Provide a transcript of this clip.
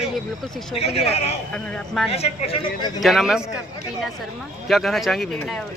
ये बिल्कुल शिक्षकों के लिए अपमान है। क्या नाम है? बीना शर्मा। क्या कहना चाहेंगी?